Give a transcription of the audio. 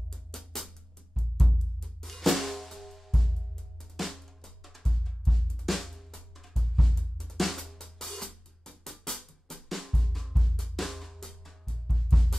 (no speech)